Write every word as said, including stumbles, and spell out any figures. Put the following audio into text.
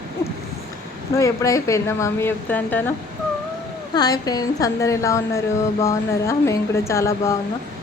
నువ్వు ఎప్పుడైపోయిందా మమ్మీ చెప్తా అంటాను. హాయ్ ఫ్రెండ్స్, అందరు ఎలా ఉన్నారు? బాగున్నారా? మేము కూడా చాలా బాగున్నాం.